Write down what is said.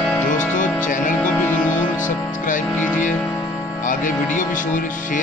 दोस्तों, चैनल को भी ज़रूर सब्सक्राइब कीजिए, आगे वीडियो भी शेयर।